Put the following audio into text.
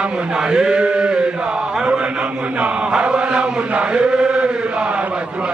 Muna hela, wena muna, wena muna hela.